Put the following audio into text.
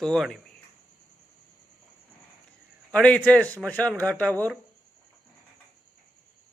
तो आणि मी. आणि इथे स्मशान घाटावर.